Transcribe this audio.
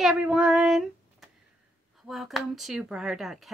Hey everyone, welcome to Briar.